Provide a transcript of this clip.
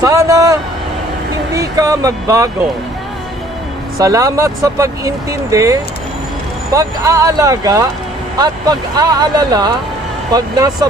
Sana hindi ka magbago. Salamat sa pag-intindi, pag-aalaga at pag-aalala pag nasa